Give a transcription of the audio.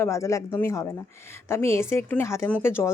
বাজালে একদমই হবে না। তা আমি এসে একটুখানি হাতে মুখে জল।